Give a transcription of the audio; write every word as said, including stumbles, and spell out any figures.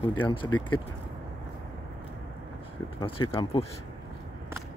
Kemudian sedikit situasi kampus.